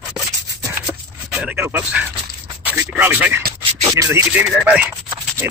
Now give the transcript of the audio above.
There they go, folks. Creepy crawlies, right? Give you the heebie-jeebies, everybody.